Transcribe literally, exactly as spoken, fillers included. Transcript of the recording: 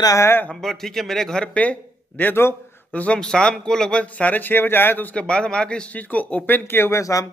है। हम बोले ठीक है मेरे घर पे दे दो। दोस्तों हम शाम को लगभग साढ़े छः बजे आए, तो उसके बाद हम आके इस चीज़ को ओपन किए हुए हैं शाम।